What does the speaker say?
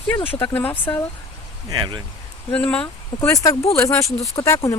Є, ну що так нема в селах? Ні, вже ні. Вже нема. Ну, колись так було, я знаю, що дискотеку не